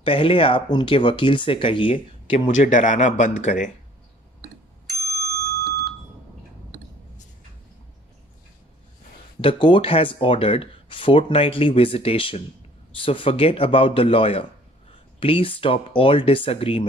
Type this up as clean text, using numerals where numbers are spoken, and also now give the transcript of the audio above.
पहले आप उनके वकील से कहिए कि मुझे डराना बंद करें। The court has ordered fortnightly visitation, so forget about the lawyer. Please stop all disagreements.